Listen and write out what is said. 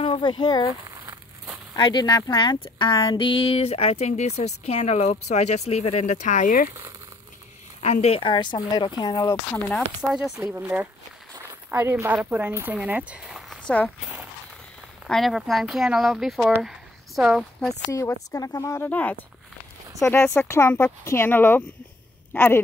Over here, I did not plant, and these, I think these are cantaloupe, so I just leave it in the tire. And there are some little cantaloupe coming up, so I just leave them there. I didn't bother put anything in it. So I never planted cantaloupe before, so let's see what's gonna come out of that. So that's a clump of cantaloupe. I didn't.